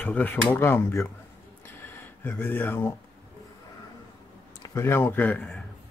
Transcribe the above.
Adesso lo cambio e vediamo, speriamo che.